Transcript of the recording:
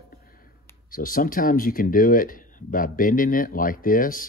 So sometimes you can do it by bending it like this.